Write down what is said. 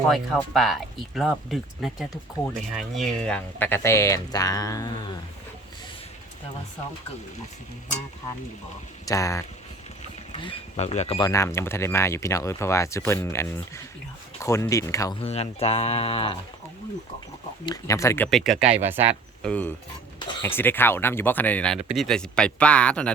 ค่อยเข้าป่าอีกรอบดึกนะจ๊ะทุกคน ไปหาเหยื่องตั๊กแตนจ้า แต่ว่าซองเกิดมาสิได้มาทันอยู่บ่ จากบ่าวเอื้อกับบ่าวน้ำยังบ่ทันได้มาอยู่พี่น้องเอ้ย เพราะว่าซุเพิ่นอันขนดินเข้าเฮือนจ้า โอ้ย มะกอก มะกอกดิ ยังบ่ทันเกือเป็ดเกือไก่ว่าซั่น เออ แฮงสิได้เข้านำอยู่บ่ขนาดนี้นะ ไปนี่แต่สิไปป่าเท่านั้น